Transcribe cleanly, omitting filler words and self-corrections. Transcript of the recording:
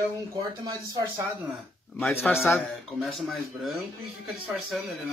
É um corte mais disfarçado, né? Mais disfarçado. É, começa mais branco e fica disfarçando ele, né?